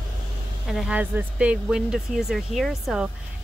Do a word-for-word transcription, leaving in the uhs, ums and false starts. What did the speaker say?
And it has this big wind diffuser here, so